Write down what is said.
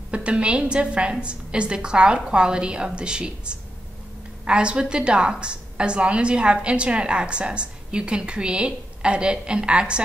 But the main difference is the cloud quality of the sheets. As with the docs, as long as you have internet access, you can create, edit, and access.